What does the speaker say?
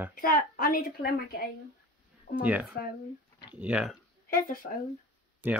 Because I need to play my game on my phone. Yeah. Here's the phone. Yeah.